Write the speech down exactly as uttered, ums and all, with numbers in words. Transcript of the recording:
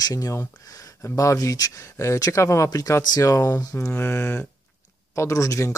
się nią bawić. Ciekawą aplikacją podróż dźwiękową.